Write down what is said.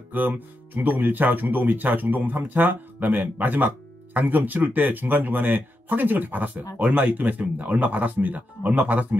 중도금 1차, 중도금 2차, 중도금 3차, 그다음에 마지막 잔금 치룰 때 중간중간에 확인증을 다 받았어요. 얼마 입금했습니다. 얼마 받았습니다. 얼마 받았습니다.